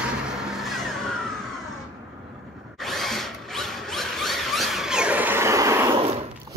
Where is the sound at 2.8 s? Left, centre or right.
Centre.